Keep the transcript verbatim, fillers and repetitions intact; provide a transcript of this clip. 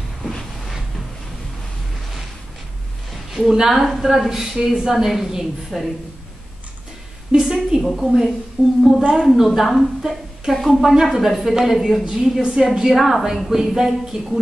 Un'altra discesa negli inferi. Mi sentivo come un moderno Dante che, accompagnato dal fedele Virgilio, si aggirava in quei vecchi.